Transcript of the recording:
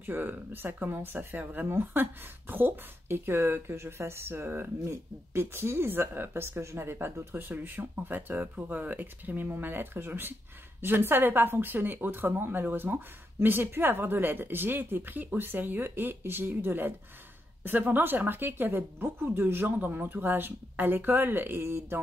Que ça commence à faire vraiment trop et que je fasse mes bêtises parce que je n'avais pas d'autre solution en fait pour exprimer mon mal-être. Je ne savais pas fonctionner autrement malheureusement, mais j'ai pu avoir de l'aide. J'ai été pris au sérieux et j'ai eu de l'aide. Cependant, j'ai remarqué qu'il y avait beaucoup de gens dans mon entourage, à l'école et